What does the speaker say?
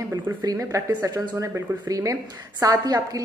बिल्कुल फ्री में, practice sessions होने बिल्कुल फ्री में। साथ ही आपके